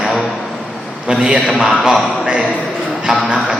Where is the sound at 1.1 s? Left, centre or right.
Right.